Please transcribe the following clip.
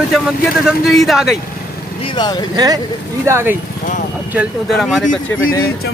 चमक गया तो समझो ईद आ गई। ईद आ गई है, ईद आ गई। हाँ। अब चलते उधर हमारे बच्चे बैठे हैं।